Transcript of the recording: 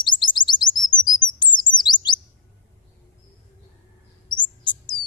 (no speech)